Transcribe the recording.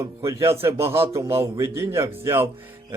Хоч я це багато мав в видіннях, взяв.